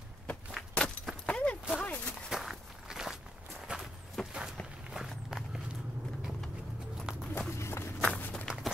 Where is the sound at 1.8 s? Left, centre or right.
Left.